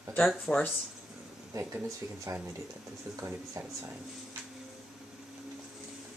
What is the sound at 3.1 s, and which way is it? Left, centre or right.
Speech, right.